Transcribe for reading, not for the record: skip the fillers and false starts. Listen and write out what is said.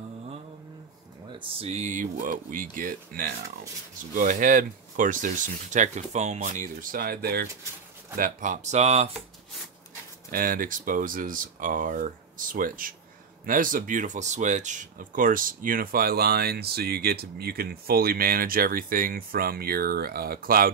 Let's see what we get now. So go ahead. Of course, there's some protective foam on either side there. That pops off and exposes our switch. Now, this is a beautiful switch. Of course, UniFi line, so you can fully manage everything from your cloud.